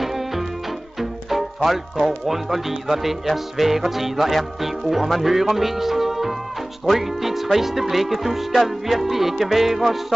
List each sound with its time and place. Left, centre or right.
0.0 s music: centre